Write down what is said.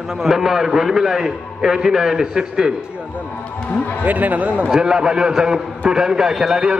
Number गोलमीलाई 89-16। जिल्ला volleyball संघ प्युठानका खेलाडीहरू।